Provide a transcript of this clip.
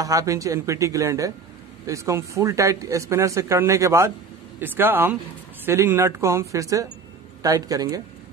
Half inch NPT gland है, तो इसको हम full tight spinner से करने के बाद इसका हम सीलिंग नट को हम फिर से टाइट करेंगे।